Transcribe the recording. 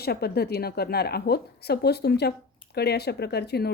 अशा पद्धतीनं करणार आहोत. सपोज तुमच्याकडे अशा प्रकारची नोट.